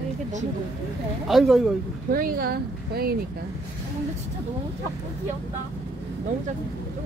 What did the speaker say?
이게 너무 높은데? 아이고, 아이고, 아이고. 고양이가 고양이니까. 근데 진짜 너무 작고 귀엽다. 너무 작고.